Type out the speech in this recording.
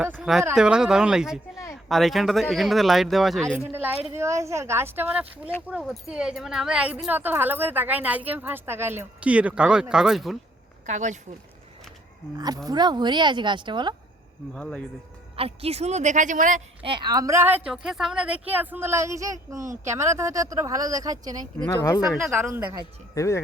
রাত্রেবেলা তো দারুণ লাগছে। আর এখানটাতে লাইট দেওয়া আছে, ওই জন্য। আর এখানটা লাইট দেওয়া আছে, আর গাছটা মানে ফুলে পুরো ভর্তি হয়ে আছে। মানে আমরা একদিন অত ভালো করে তাকাই না, আজকে আমি ফার্স্ট তাকাইলাম। কি এটা কাগজ, কাগজ ফুল? কাগজ ফুল। আর পুরো ভরে আছে গাছটা, বলো। ভালো লাগে দেখতে। আর কি সুন্দর দেখাচ্ছে, মানে আমরা হয় চোখের সামনে দেখি আর সুন্দর লাগছে, ক্যামেরাতে হয়তো অতটা ভালো দেখাচ্ছে না, কিন্তু চোখের না, ভালো দেখাচ্ছে। সামনে দারুণ দেখাচ্ছে। হেবি।